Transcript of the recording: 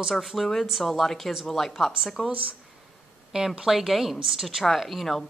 Are fluid, so a lot of kids will like popsicles, and play games to try, you know,